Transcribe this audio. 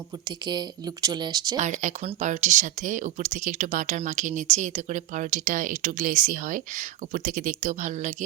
উপর থেকে লুক চলে আসছে। আর এখন পাউরুটির সাথে উপর থেকে একটু বাটার মাখিয়ে নিচ্ছি, এতে করে পাউরুটিটা একটু গ্লেসি হয়, উপর থেকে দেখতেও ভালো লাগে।